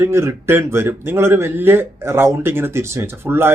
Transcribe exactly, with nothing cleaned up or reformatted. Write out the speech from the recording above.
Return വരും. നിങ്ങളൊരു വലിയ റൗണ്ട് ഇങ്ങനെ തിരിച്ചു വെച്ചാൽ ഫുള്ളായിട്ട്.